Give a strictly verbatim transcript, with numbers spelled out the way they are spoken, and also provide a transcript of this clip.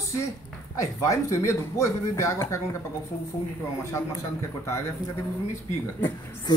Você. Aí vai, não tem medo? Boi vai beber água, água não quer apagar o fogo, o fogo não quer queimar o machado, o machado não quer cortar a água, a finca teve uma espiga.